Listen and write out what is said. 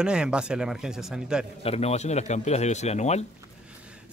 En base a la emergencia sanitaria. ¿La renovación de las camperas debe ser anual?